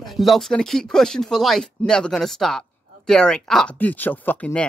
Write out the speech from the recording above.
Loc's gonna keep pushing for life. Never gonna stop. Derek, I'll beat your fucking ass.